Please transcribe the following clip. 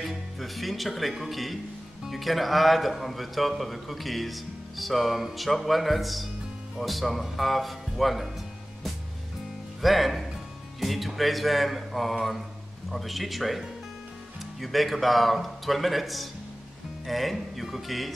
The thin chocolate cookie, you can add on the top of the cookies some chopped walnuts or some half walnut. Then you need to place them on the sheet tray. You bake about 12 minutes and your cookies.